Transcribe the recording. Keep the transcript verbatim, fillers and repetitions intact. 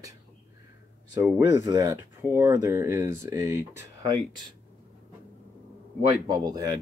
So with that pour, there is a tight white bubbled head.